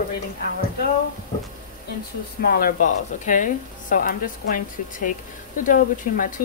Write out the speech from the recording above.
Incorporating our dough into smaller balls, okay? So I'm just going to take the dough between my two